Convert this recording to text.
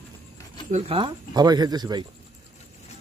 খা। হ্যাঁ ভাই, খাইতেছি ভাই।